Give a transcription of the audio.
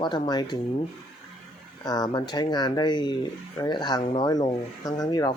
ว่าทำไมถึง มันใช้งานได้ ระยะทางน้อยลงทั้งที่เรา